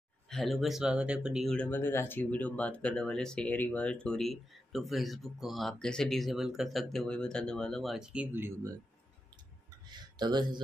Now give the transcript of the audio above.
Hello guys, स्वागत है आपका न्यू वीडियो में। आज की वीडियो में बात करने वाले share your story to Facebook को आप कैसे डिसेबल कर सकते हैं वही बताने वाला हूँ आज की वीडियो में। तो अगर।